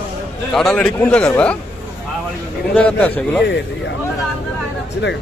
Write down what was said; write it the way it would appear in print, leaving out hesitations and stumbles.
কাঁঠাল এটি কোন জায়গার ভাই? কোন জায়গাতে আছে এগুলো?